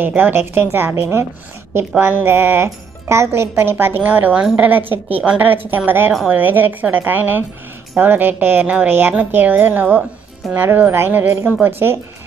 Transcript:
இதெல்லாம் ஒரு எக்ஸ்சேஞ்சா அப்படின்னு. இப்போ அந்த கால்குலேட் பண்ணி பார்த்தீங்கன்னா ஒரு 1,50,000 ஒரு வேஜரெக்ஸோட காயினு எவ்வளோ ரேட்டு என்ன ஒரு 270 என்னவோ, நடுவில் ஒரு 500 வரைக்கும் போச்சு.